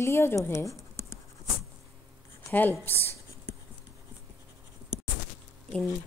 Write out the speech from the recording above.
जो हैं helps in.